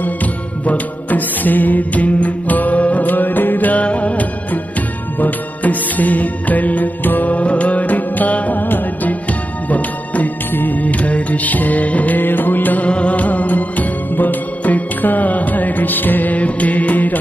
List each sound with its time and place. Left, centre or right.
0.0 s music: left
3.8 s music: left
12.8 s music: left